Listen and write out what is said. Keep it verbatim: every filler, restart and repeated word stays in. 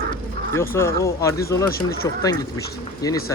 Yoksa o ardizolar şimdi çoktan gitmiş. Yeni.